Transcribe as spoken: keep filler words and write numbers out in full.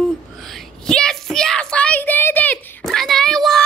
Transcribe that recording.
Yes, yes, I did it! And I won!